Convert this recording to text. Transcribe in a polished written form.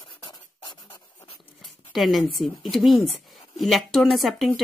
tendency. It means electron accepting.